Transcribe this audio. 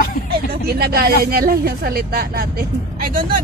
Ginagaya niya lang yung salita natin. I don't know.